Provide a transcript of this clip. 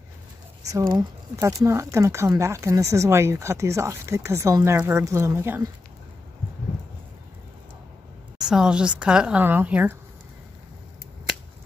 So that's not going to come back, and this is why you cut these off, because they'll never bloom again. So I'll just cut, I don't know, here.